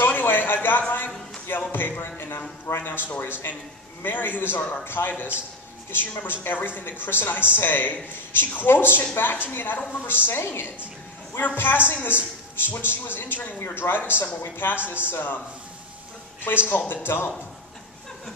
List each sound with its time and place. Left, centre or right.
0.0 s a sound: left
1.7 s speech: left
16.6 s speech: left